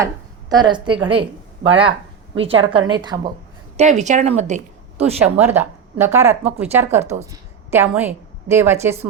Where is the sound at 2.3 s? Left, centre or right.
Right.